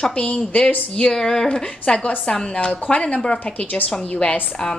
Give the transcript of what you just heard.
Shopping this year. So I got some quite a number of packages from US.